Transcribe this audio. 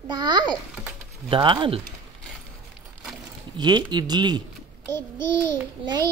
दाल। दाल। ये इडली। इडली नहीं।